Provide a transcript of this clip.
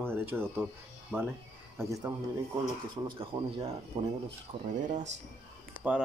Derecho de autor, ¿vale? Aquí estamos, miren, con lo que son los cajones ya poniéndole sus correderas para.